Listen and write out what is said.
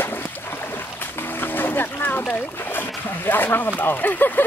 ចាត់មកទៅ វាអត់មកមិនល្អ។